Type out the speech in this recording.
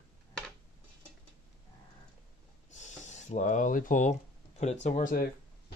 Slowly pull, put it somewhere safe.